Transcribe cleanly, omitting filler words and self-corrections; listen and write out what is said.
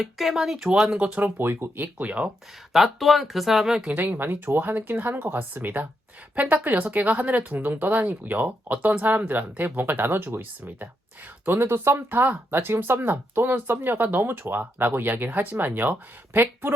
꽤 많이 좋아하는 것처럼 보이고 있고요. 나 또한 그 사람을 굉장히 많이 좋아하긴 하는 것 같습니다. 펜타클 6개가 하늘에 둥둥 떠다니고요. 어떤 사람들한테 뭔가를 나눠주고 있습니다. 너네도 썸 타. 나 지금 썸남 또는 썸녀가 너무 좋아 라고 이야기를 하지만요. 100%